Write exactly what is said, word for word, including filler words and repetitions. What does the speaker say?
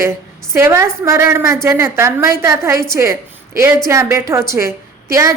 સેવા સ્મરણમાં જેને તન્મયતા થઈ છે એ જ્યાં બેઠો છે ત્યાં.